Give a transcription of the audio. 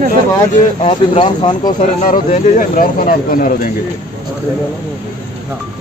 आज आप इमरान खान को सर NRO देंगे या इमरान खान आपको NRO देंगे?